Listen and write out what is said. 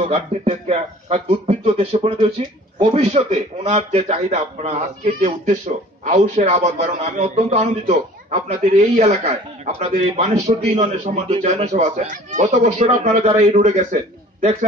ঘাটতি থেকে উদ্বৃত্ত দেশে পরিণত হয়েছি। ভবিষ্যতে ওনার যে চাহিদা, আপনারা আজকের যে উদ্দেশ্য আউশের আবাদ বাড়ানো, আমি অত্যন্ত আনন্দিত আপনাদের এই এলাকায়, আপনাদের এই বানেশ্বরদী ইউনিয়নের সম্মানিত চেয়ারম্যান সাহেব আছেন। গত বছর আপনারা যারা এই রোডে গেছেন দেখছেন।